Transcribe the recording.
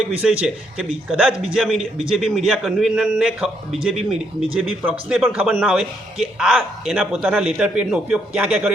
એક વિષય છે કે કદાચ બીજા બીજેપી મીડિયા કન્વીનરને, બીજેપી પક્ષને પણ ખબર ના હોય કે આ એના પોતાના લેટર પેડનો ઉપયોગ ક્યાં ક્યાં કર્યો.